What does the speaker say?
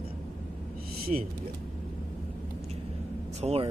的信任，从而。